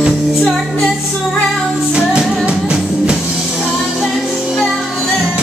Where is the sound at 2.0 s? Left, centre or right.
Centre.